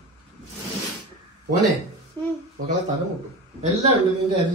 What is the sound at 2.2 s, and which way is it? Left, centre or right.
Speech, centre.